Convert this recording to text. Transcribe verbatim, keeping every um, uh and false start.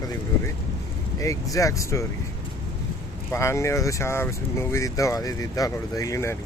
ఇప్పుడు exact story. వాడిని movie తీద్దాం, అది తీద్దాం అన్నాడు తగిలిందని.